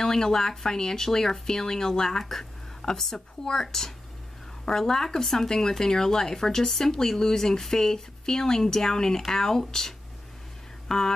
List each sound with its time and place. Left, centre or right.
0.0 s speech: centre